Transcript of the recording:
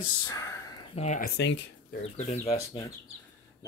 I think they're a good investment.